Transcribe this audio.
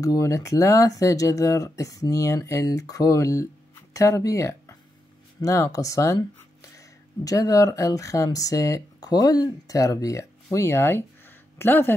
نقول 3 جذر 2 الكل تربيع ناقصا جذر 5 كل تربيع، وياي 3.